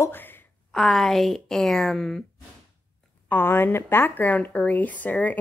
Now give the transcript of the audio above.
I am on background eraser.